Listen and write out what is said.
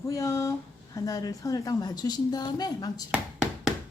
고요. 하나를 선을 딱 맞추신 다음에 망치로.